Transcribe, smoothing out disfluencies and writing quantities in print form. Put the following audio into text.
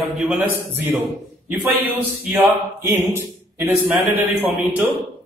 Have given as 0. If I use here int, it is mandatory for me to